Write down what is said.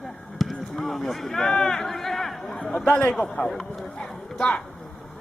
Oddalej go pchał. Tak.